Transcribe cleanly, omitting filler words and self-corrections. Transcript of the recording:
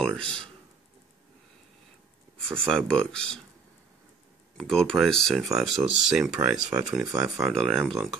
For $5. Gold price 75, so it's the same price, $5.25, $5 Amazon.